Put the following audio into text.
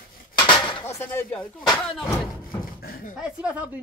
تا سنه بیار. کن خانه. هی سیبت.